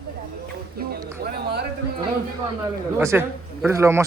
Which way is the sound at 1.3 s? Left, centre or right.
Right.